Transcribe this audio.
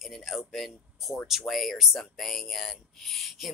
in an open porchway or something, and him